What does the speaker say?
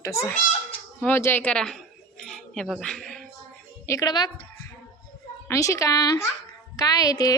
तसं हो, जय करा. हे बघा, इकडं बघ अंशिका, काय आहे ते?